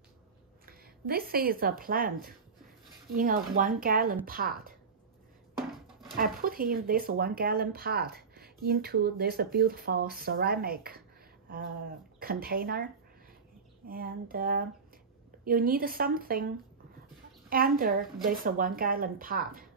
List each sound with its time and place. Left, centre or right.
0.7 s a woman's voice: right
5.6 s a sound: centre
6.1 s speech: right
12.2 s speech: right
13.8 s speech: right
17.5 s speech: right